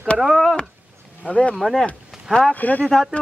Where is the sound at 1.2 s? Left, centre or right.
Left.